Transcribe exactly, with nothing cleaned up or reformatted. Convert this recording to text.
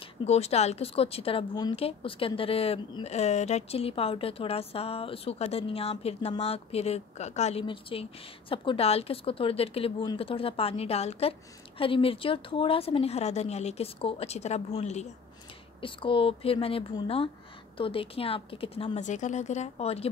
गोश्त डाल के उसको अच्छी तरह भून के उसके अंदर red chilli powder, थोड़ा सा सूखा धनिया, फिर नमक, फिर काली मिर्ची, सबको डाल के उसको थोड़ी देर के लिए भून के थोड़ा सा पानी डालकर हरी मिर्ची और थोड़ा सा मैंने हरा धनिया लेके इसको अच्छी तरह भून लिया। इसको फिर मैंने भूना तो देखें आपके कितना मज़े का लग रहा है। और ये।